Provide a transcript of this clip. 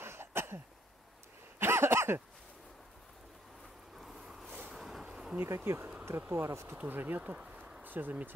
Никаких тротуаров тут уже нету. Все заметено.